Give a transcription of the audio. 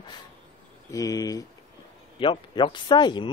이 역사.